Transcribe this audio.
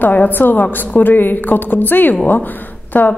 Jautājāt cilvēkus, kuri kaut kur dzīvo, tā.